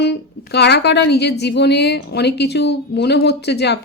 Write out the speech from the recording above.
কারা কারা নিজের জীবনে অনেক কিছু মনে হচ্ছে যে।